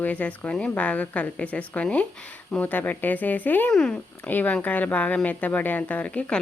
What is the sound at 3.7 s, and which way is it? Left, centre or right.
Speech, centre.